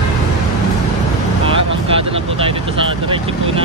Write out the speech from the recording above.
Arangkada na po tayo dito sa diretso po na.